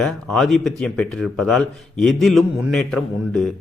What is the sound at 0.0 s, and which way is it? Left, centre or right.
Speech, centre.